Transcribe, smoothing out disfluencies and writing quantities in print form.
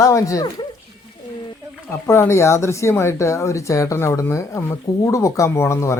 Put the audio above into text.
മനുഷ്യൻ. അപ്പോഴാണ് യാദൃശ്യമായിട്ട് ഒരു ചേട്ടൻ അവിടുന്ന് കൂട് പൊക്കാൻ പോകണമെന്ന് പറയും.